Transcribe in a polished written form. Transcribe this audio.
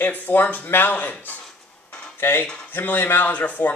It forms mountains. Okay? Himalayan mountains are formed.